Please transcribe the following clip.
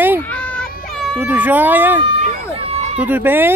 Tudo jóia? Tudo bem?